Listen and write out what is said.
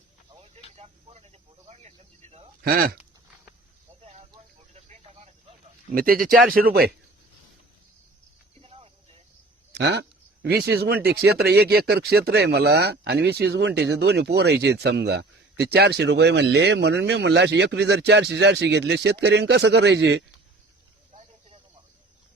हां, मग त्याचे 400 रुपये. हां, 20-20 गुंठे क्षेत्र, 1 एकर क्षेत्र आहे मला आणि 20-20 गुंठेचे दोन्ही पोरायचे आहेत समजा. ते 400 रुपये म्हणले, म्हणून मी म्हणलं असे एकरी जर 400 400 घेतले, शेतकऱ्यांनी कसं करायचे?